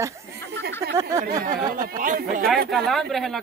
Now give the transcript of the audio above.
Me caen calambres en la